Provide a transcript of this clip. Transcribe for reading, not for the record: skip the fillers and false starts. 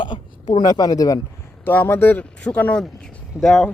পুরোনায় পানি দেবেন। তো আমাদের শুকানো দেওয়া।